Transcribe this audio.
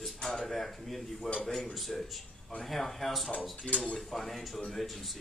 As part of our community wellbeing research on how households deal with financial emergencies.